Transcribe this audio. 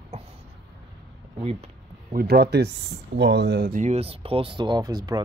We brought this, well, the U.S. Postal Office brought